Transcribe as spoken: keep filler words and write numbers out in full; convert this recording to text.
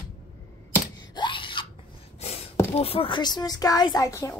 Well, for Christmas, guys, I can't.